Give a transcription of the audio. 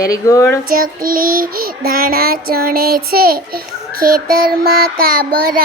Very good. ચકલી દાણા ચણે છે. ખેતરમાં કાબર.